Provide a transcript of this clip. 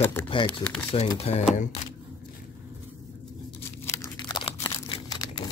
Couple packs at the same time.